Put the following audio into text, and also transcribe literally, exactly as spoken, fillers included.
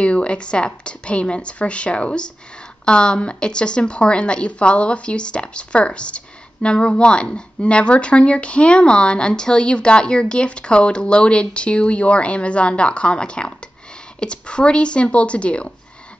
To accept payments for shows. Um, it's just important that you follow a few steps first. Number one, never turn your cam on until you've got your gift code loaded to your Amazon dot com account. It's pretty simple to do.